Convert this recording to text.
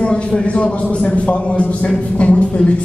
Extremamente feliz, é um negócio que eu sempre falo, mas eu sempre fico muito feliz.